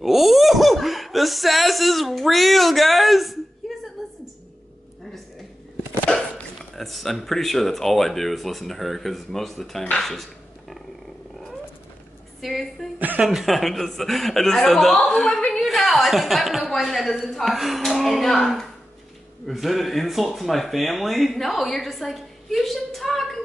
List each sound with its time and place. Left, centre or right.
0.0 s a sound: centre
6.1 s dog: centre
6.7 s speech: centre
12.4 s a woman's voice: centre
13.2 s speech: centre